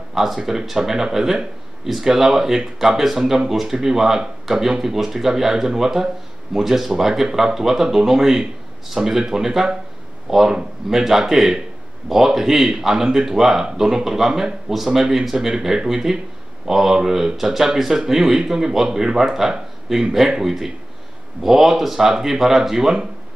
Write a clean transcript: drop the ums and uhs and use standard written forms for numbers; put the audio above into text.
आज से करीब 6 महीना पहले। इसके अलावा एक काव्य संगम गोष्ठी भी, वहाँ कवियों की गोष्ठी का भी आयोजन हुआ था। मुझे सौभाग्य प्राप्त हुआ था दोनों में ही सम्मिलित होने का, और मैं जाके बहुत ही आनंदित हुआ दोनों प्रोग्राम में। उस समय भी इनसे मेरी भेंट हुई थी और चर्चा विशेष नहीं हुई क्योंकि बहुत भीड़ भाड़ था, लेकिन भेंट हुई थी। बहुत सादगी भरा जीवन।